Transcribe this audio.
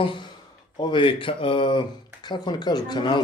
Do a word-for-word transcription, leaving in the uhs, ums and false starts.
Ove, ka, uh, kako oni kažu, kanal.